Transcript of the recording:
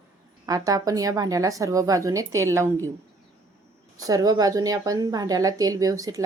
आता आपण या भांड्याला सर्व बाजूने तेल लावून घेऊ. सर्व बाजूने आपण भांड्याला तेल व्यवस्थित.